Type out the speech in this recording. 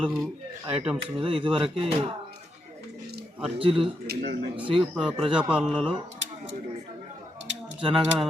4 items మీద ఇదివరకే అర్జీలు ప్రజాపాలనలో జనగణన.